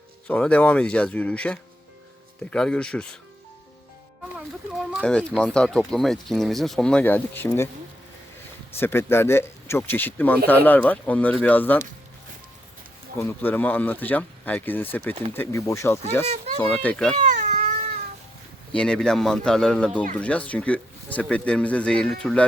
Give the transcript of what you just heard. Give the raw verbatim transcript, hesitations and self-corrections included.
Sonra devam edeceğiz yürüyüşe. Tekrar görüşürüz. Bakın orman Evet, mantar toplama etkinliğimizin sonuna geldik. Şimdi sepetlerde çok çeşitli mantarlar var. Onları birazdan konuklarıma anlatacağım. Herkesin sepetini tek bir boşaltacağız. Sonra tekrar yenebilen mantarlarla dolduracağız. Çünkü sepetlerimizde zehirli türler